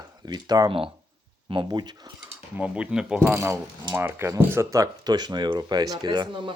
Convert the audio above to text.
Вітано. Мабуть, непогана марка. Ну, це так точно європейське, да? Написано.